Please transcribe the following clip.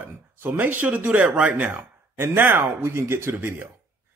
So make sure to do that right now. And now we can get to the video.